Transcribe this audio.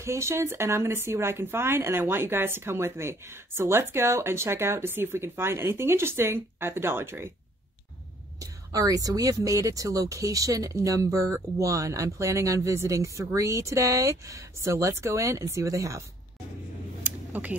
Locations, and I'm going to see what I can find, and I want you guys to come with me. So let's go and check out to see if we can find anything interesting at the Dollar Tree. All right, so we have made it to location number 1. I'm planning on visiting 3 today, so let's go in and see what they have. Okay,